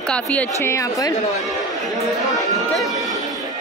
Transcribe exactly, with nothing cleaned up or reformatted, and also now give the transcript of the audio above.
काफ़ी अच्छे हैं यहाँ पर।